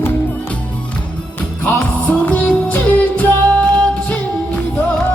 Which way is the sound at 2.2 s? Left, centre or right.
Left.